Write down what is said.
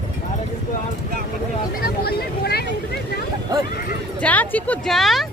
যা চিকু যা।